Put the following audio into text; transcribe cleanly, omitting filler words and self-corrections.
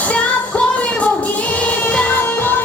Святкові вогні, святкові.